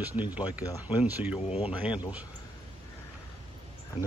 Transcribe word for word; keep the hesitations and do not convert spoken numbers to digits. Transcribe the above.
Just needs like a linseed oil on the handles. And